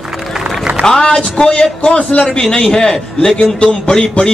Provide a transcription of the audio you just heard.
आज कोई एक काउंसलर भी नहीं है, लेकिन तुम बड़ी बड़ी।